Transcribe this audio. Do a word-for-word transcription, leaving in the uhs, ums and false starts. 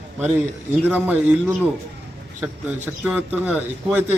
మరి ఇందిరమ్మ ఇల్లులు శక్తి శక్తివంతంగా ఎక్కువైతే.